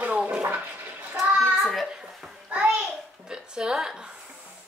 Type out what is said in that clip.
Little bits in it.